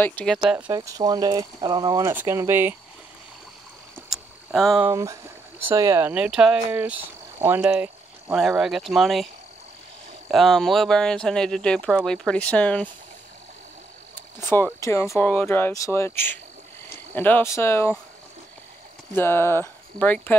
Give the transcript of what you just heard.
Like to get that fixed one day. I don't know when it's gonna be. So yeah, new tires one day, whenever I get the money. Wheel bearings I need to do probably pretty soon. The 2 and 4 wheel drive switch, and also the brake pad.